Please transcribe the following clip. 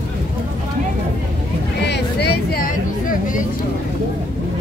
É, R$ 6 o sorvete.